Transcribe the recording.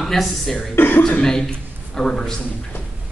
Necessary to make a reverse link.